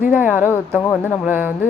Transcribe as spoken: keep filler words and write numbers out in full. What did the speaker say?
புதிதாக யாரோ ஒருத்தவங்க வந்து நம்மளை வந்து.